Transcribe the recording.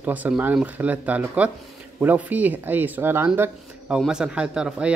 تواصل معانا من خلال التعليقات، ولو فيه اي سؤال عندك أو مثلا حابب تعرف اي.